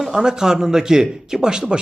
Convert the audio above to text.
Ana karnındaki ki başlı başına.